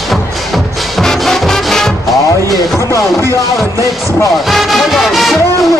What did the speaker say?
Oh yeah, come on, we are the next part. Come on, say it.